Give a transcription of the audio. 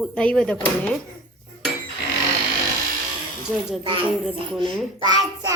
ದೈವದ ಕೋಣೆ, ಜೋಜದ ದೇವರದ ಕೋಣೆ.